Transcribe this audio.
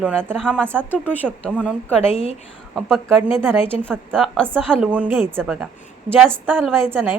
ना तर हा मासा तुटू शकतो, म्हणून कढई पकडणे धरायची आणि फक्त असं हलवून घ्यायचं बघा, जास्त हलवायचं नाही.